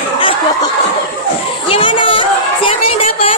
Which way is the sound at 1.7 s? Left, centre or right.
Left.